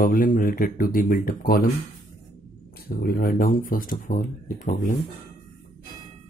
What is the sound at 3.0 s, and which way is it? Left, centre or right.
Speech, left.